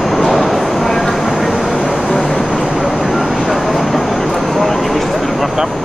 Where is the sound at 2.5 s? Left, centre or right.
Right.